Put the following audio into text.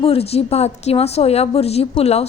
भुर्जी भात किंवा सोया भुर्जी पुलाव.